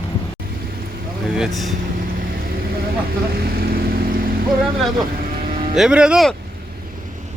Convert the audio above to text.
Evet. Dur Emre dur. Emre dur.